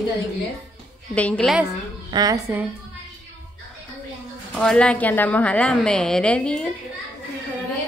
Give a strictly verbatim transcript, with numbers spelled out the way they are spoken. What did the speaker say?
¿De inglés? ¿De inglés? Ah, sí. Hola, aquí andamos a la Meredith.